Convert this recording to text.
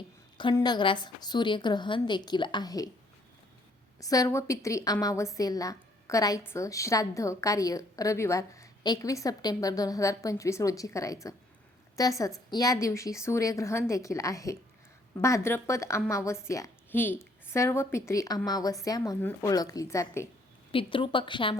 खंडग्रास सूर्यग्रहण देखील आहे. सर्व पितृ अमावस्येला करायचं श्राद्ध कार्य रविवार 21 सप्टेंबर 2025 रोजी करायचं. तसंच या दिवशी सूर्यग्रहण देखील आहे. भाद्रपद अमावस्या ही सर्व पितृ अमावस्या म्हणून ओळखली जाते. पितृपक्षा.